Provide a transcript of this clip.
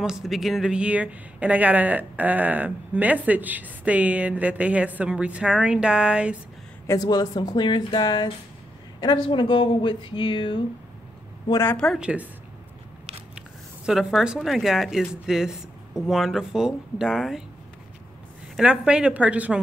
Almost the beginning of the year, and I got a message saying that they had some retiring dies as well as some clearance dies, and I just want to go over with you what I purchased. So the first one I got is this Wonderffle die, and I've made a purchase from